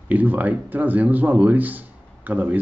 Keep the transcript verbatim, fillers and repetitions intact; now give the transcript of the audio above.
Ele vai trazendo os valores cada vez.